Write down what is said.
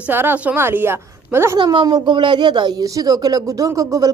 Wasaaraha Soomaaliya, madaxda maamul goboleedyada iyo sidoo kale guddoonka gobol.